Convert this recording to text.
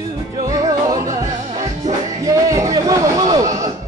Georgia. Yeah, whoa, whoa, whoa, whoa.